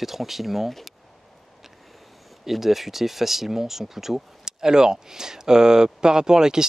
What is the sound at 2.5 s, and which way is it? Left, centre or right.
Speech, centre.